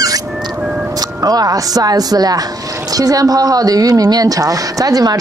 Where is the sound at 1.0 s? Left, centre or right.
Right.